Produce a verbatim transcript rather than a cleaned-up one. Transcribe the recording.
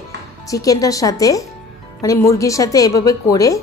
চিকেনটার সাথে মানে মুরগির সাথে এভাবে করে।